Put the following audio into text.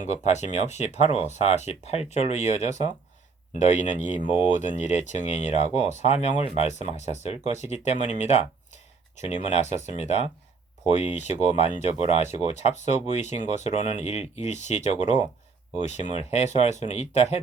언급하심이 없이 바로 48절로 이어져서 너희는 이 모든 일의 증인이라고 사명을 말씀하셨을 것이기 때문입니다. 주님은 아셨습니다. 보이시고 만져보라 하시고 잡숴 보이신 것으로는 일시적으로 의심을 해소할 수는 있다.